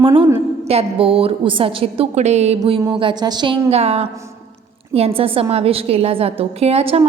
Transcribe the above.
म्हणून त्यात बोर, ऊसाचे तुकडे, भुईमुगाच्या शेंगा यांचा समावेश केला जातो. खेळाच्या.